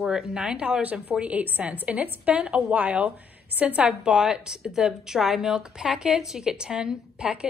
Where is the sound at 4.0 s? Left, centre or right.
Centre.